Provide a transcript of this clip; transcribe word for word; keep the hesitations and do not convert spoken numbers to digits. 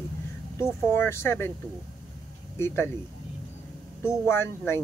two four seven two. Italy, two one nine.